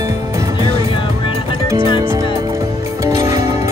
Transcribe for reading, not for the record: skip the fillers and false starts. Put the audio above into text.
There we go. We're at 100 times bet.